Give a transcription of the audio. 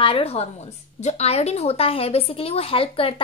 Thyroid hormones. जो iodine होता है बेसिकली वो हेल्प करता